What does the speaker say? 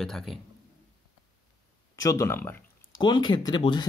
থাকে। 14 নম্বর, কোন ক্ষেত্রে বোঝা